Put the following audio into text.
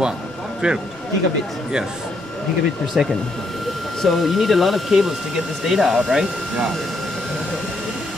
1, 12. Gigabit. Yes. Gigabit per second. So you need a lot of cables to get this data out, right? Yeah.